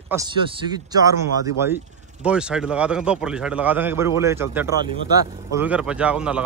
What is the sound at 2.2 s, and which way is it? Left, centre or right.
A man's voice, centre.